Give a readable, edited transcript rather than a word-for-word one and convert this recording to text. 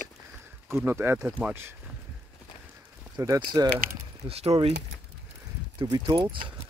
could not add that much. So that's the story to be told.